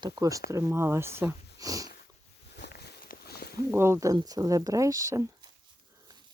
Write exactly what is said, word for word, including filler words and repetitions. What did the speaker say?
Також трималася Golden Celebration.